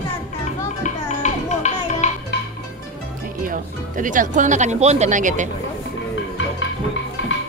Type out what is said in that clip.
はい、いいよ。じゃあ、りちゃん、この中にポンって投げて。